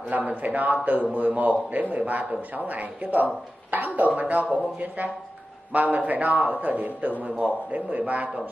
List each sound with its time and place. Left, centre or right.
0.1 s a man's voice: right